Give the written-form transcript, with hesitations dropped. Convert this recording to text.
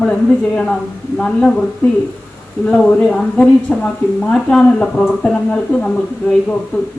നമ്മൾ എന്ത് ചെയ്യണം? നല്ല വൃത്തി ഉള്ള ഒരു അന്തരീക്ഷമാക്കി മാറ്റാനുള്ള പ്രവർത്തനങ്ങൾക്ക് നമുക്ക് കൈകോർത്ത്.